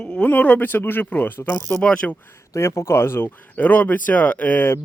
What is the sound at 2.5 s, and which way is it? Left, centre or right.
Speech, left.